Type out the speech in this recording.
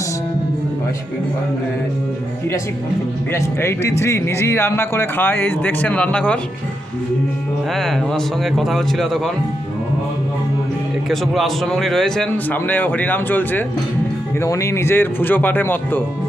বয়স 83, 82। 83। নিজেই রান্না করে খায়। এই দেখছেন রান্নাঘর। হ্যাঁ, ওনার সঙ্গে কথা হচ্ছিল এতক্ষণ। এই কেশবপুর আশ্রমে উনি রয়েছেন, সামনে হরিনাম চলছে, কিন্তু উনি নিজের পুজো পাঠে মত্ত।